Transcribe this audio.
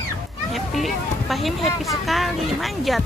Happy, Fahim happy sekali, manjat.